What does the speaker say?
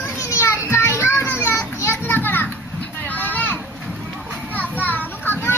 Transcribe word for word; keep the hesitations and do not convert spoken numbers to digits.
にやるかようのやつだから。ねえねえ。さあさあ、あのかっこいい。